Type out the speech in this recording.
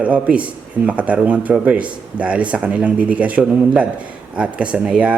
Office and Makatarungan Troopers dahil sa kanilang dedikasyon umunlad at kasanayan.